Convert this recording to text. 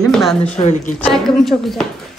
Ben de şöyle geçeyim. Ayakkabım çok güzel.